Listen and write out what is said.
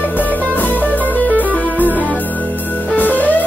(no speech)